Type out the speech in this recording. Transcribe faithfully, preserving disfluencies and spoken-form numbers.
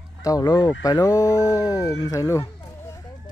Tao lô, phải lô, mình phải lô.